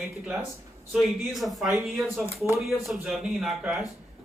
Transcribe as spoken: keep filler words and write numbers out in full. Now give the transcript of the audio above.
Eighth class. So it is a five years or four years of journey in Aakash.